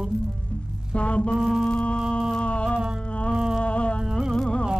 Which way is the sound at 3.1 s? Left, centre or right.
Left.